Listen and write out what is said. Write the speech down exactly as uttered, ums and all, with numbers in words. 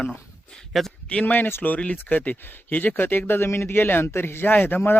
याचं तीन महिने स्लो रिलीज खत आहे. हे जे खत एकदा जमिनीत गेल्यानंतर हे जे आहे धमाधम.